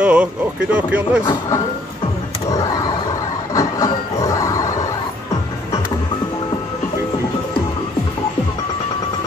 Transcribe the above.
Oh, okie dokie on this.